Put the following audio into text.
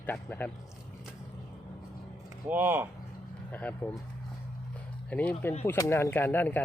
ตัดนะครับ ว้า นะครับผม อันนี้เป็นผู้ชำนาญการด้านการ